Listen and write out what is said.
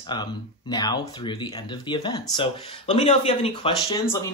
now through the end of the event. So let me know if you have any questions. Let me